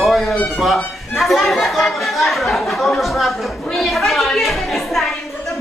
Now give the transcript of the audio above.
Два. В тому ж напрямку, в тому ж напрямку. Давайте первыми станем.